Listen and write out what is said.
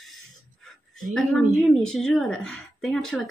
哎，那玉米是热的，等一下吃了。